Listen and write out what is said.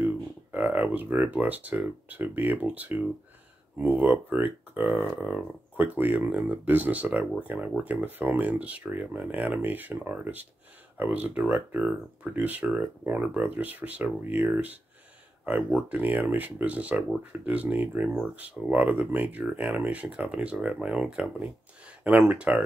I was very blessed to be able to move up very quickly in the business that I work in. I work in the film industry. I'm an animation artist. I was a director, producer at Warner Brothers for several years. I worked in the animation business. I worked for Disney, DreamWorks, a lot of the major animation companies. I've had my own company, and I'm retired.